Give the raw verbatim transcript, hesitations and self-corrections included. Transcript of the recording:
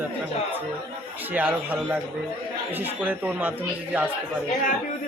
যাত্রা হচ্ছে, সে আরও ভালো লাগবে, বিশেষ করে তোর মাধ্যমে যদি আসতে পারে।